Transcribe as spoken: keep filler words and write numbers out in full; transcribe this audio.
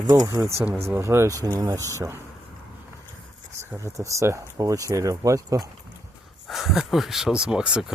Продовжується, незважаючи ні на що. Скажете, все, повечеряв батько. Вийшов з Максиком.